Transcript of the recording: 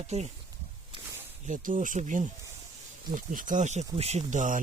Для того, щоб він розпускався кущик далі.